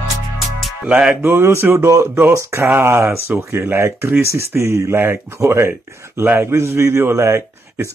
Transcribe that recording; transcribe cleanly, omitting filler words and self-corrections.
Like, do you see those cars? Okay, like 360, like, boy, like this video, like, it's